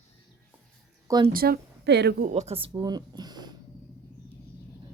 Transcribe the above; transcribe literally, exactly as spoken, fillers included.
కొంచెం పెరుగు ఒక స్పూను.